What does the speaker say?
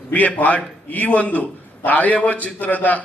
Be A part ಈ ಒಂದು ತಾಯವ್ವ ಚಿತ್ರದ.